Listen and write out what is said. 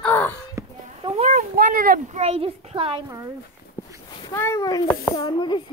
Ugh. So we're one of the greatest climbers. Climber in the sun. We're just.